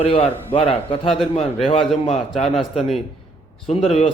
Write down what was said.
પરિવાર દ્વારા કથા દરમિયાન રહેવા, જમવા, ચા નાસ્તાની સુંદર વ્યવસ્થા.